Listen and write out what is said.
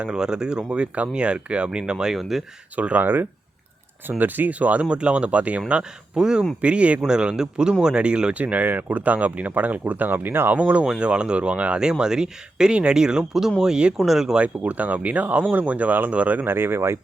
வர்றதுக்கு ரொம்பவே கம்மியாக இருக்குது அப்படின்ற மாதிரி வந்து சொல்கிறாங்க சுந்தர் சி. ஸோ அது மட்டும் இல்லாமல் வந்து பார்த்திங்க அப்படின்னா பெரிய இயக்குநர்கள் வந்து புதுமுக நடிகர்களை வச்சு கொடுத்தாங்க அப்படின்னா, படங்கள் கொடுத்தாங்க அப்படின்னா அவங்களும் கொஞ்சம் வளர்ந்து வருவாங்க. அதே மாதிரி பெரிய நடிகர்களும் புதுமுக இயக்குநர்களுக்கு வாய்ப்பு கொடுத்தாங்க அப்படின்னா அவங்களும் கொஞ்சம் வளர்ந்து வர்றதுக்கு நிறையவே வாய்ப்பு.